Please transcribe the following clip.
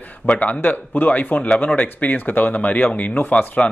But அந்த புது iPhone 11ஓட எக்ஸ்பீரியன்ஸ்க்கு தகுந்த மாதிரி அவங்க இன்னும் ஃபாஸ்டரா.